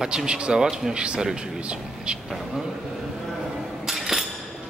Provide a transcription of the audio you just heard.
아침 식사와 저녁 식사를 즐길 수 있는 식당.